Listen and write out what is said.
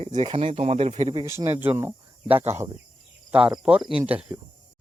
যেখানে তোমাদের ভেরিফিকেশনের জন্য ডাকা হবে, তারপর ইন্টারভিউ।